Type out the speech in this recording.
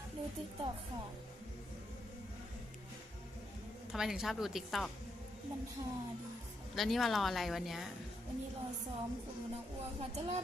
ดู TikTok ค่ะ ทำไมถึงชอบดู TikTok มันฮาดีค่ะ แล้วนี่มารออะไรวันเนี้ย วันนี้รอซ้อมครูน้องอ้วค่ะจะรอ